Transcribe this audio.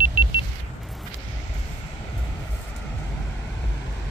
(no speech)